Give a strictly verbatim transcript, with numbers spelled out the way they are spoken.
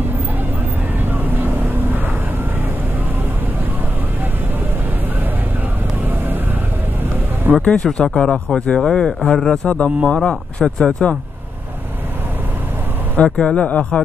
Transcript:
ما كاينش ابتكار اخوتي، غير هرسه دماره شتاته اكل اخذ.